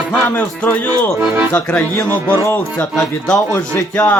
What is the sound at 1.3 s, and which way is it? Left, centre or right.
Speech, right.